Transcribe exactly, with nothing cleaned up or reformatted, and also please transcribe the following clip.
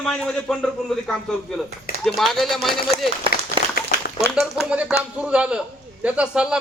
महिन्यामध्ये पंढरपूरमध्ये काम चालू केलं. जे मागल्या महिन्यामध्ये पंढरपूरमध्ये काम सुरू झालं, त्याचा सल्ला.